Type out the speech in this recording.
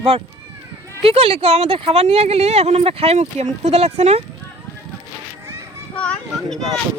বল কি করলি আমাদের খাবার নিয়ে গেলি, এখন আমরা খাই মুখি, আমার ক্ষুদা লাগছে না?